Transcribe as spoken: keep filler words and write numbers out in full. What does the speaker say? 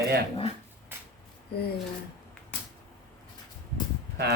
เนี่ย ได้มา ห้า